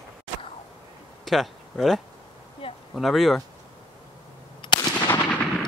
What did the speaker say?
Okay, ready? Yeah. Whenever you are.